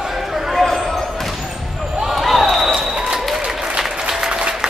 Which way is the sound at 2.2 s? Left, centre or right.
Centre.